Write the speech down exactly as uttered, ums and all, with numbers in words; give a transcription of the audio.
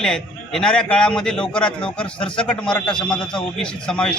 आहेत. येणाऱ्या काळामध्ये लवकरात लवकर सरसकट मराठा समाजाचा ओबीसी समावेश.